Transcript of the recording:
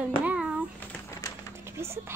So now, take a piece of